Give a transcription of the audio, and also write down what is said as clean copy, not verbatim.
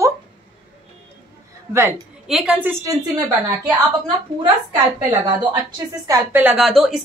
Well, ये consistency में बना के आप अपना पूरा स्कैल्प पे लगा दो, अच्छे से स्कैल्प पे लगा दो। इस